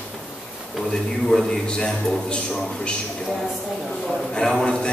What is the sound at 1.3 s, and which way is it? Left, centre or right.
A man's voice, centre.